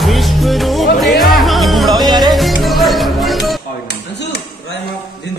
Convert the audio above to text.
विश्वरूप।